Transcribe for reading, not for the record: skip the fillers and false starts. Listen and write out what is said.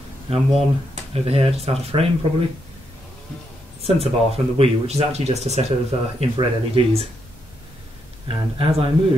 And one over here, just out of frame probably, sensor bar from the Wii, which is actually just a set of infrared LEDs. And as I move,